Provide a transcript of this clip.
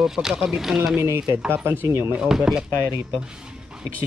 Pagkakabit ng laminated, papansin nyo may overlap tayo rito.